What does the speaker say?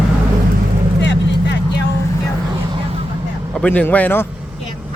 แซ่บอีหลีจ้ะแก้วแก้วเทียมแก้วข้าวก็แซ่บ เอาไปหนึ่งไว้เนาะ แกง